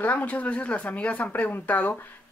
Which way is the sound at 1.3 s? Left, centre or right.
Left.